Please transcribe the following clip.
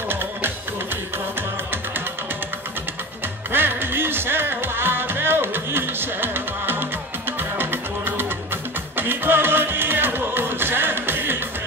Òbí kankan. Bẹ́ẹ̀ rí iṣẹ́ wa, bẹ́ẹ̀ ò rí iṣẹ́ wa. Ẹ ò kóró. Ìgboro ní ẹ̀wò ṣẹ́.